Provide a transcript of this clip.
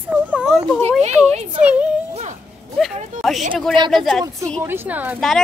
কষ্ট করে আমরা যাচ্ছি। করিস না। দাঁড়া।